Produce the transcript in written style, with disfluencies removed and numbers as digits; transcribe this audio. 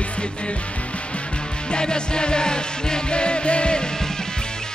Dni. Nie wiesz, nie wiesz, nigdy nic.